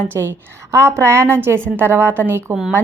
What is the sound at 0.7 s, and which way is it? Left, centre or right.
A woman's voice, right.